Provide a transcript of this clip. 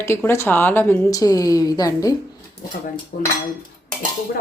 కూడా చాలా మంచి ఇదండి. ఒక 1 స్పూన్ ఆయిల్, ఎక్కువ కూడా.